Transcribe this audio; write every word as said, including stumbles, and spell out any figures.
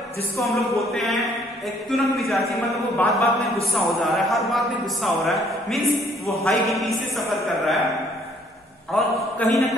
जिसको हम लोग बोलते हैं एक तुनक मिजाजी, मतलब वो बात बात में गुस्सा हो जा रहा है, हर बात में गुस्सा हो रहा है, मीन्स वो हाई बीपी से सफर कर रहा है और कहीं ना।